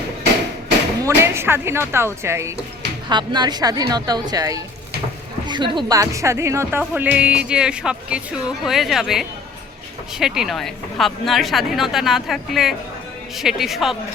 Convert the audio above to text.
মনের স্বাধীনতাও চাই, ভাবনার স্বাধীনতাও চাই। শুধু বাক স্বাধীনতা হলেই যে সব কিছু হয়ে যাবে সেটি নয়, ভাবনার স্বাধীনতা না থাকলে সেটি সব।